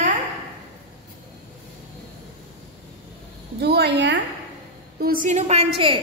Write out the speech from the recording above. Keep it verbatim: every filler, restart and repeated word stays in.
જુઓ, અહીંયા તુલસીનું પાન છે.